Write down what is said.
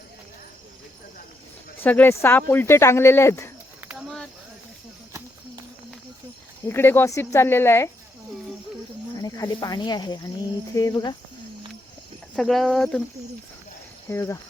सगळे साप उलटे टांगलेले आहेत. इकडे गॉसिप चाललेलं आहे आणि खाली पाणी आहे. आणि इथे बघा सगळं हे बघा.